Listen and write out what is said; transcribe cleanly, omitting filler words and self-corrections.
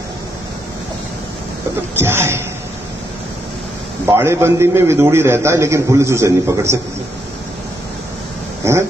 मतलब क्या है, बाड़ेबंदी में विदूड़ी रहता है लेकिन पुलिस उसे नहीं पकड़ सकती है।